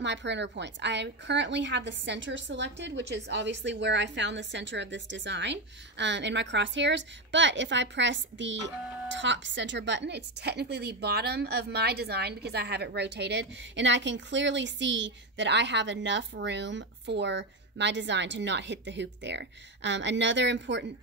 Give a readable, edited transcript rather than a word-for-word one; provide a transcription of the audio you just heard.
My perimeter points. I currently have the center selected, which is obviously where I found the center of this design in my crosshairs. But if I press the top center button, it's technically the bottom of my design because I have it rotated, and I can clearly see that I have enough room for my design to not hit the hoop there. Another important